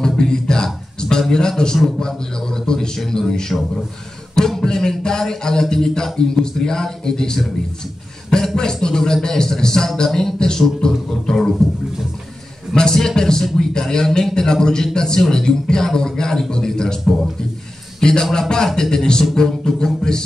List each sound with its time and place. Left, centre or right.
0.0 s music: centre
1.3 s a man's voice: centre
4.6 s a man's voice: centre
12.7 s a man's voice: centre